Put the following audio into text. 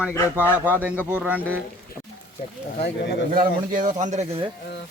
பாதை எங்கே போடுறாண்டு எங்களால் முடிஞ்ச ஏதோ தந்திருக்குது.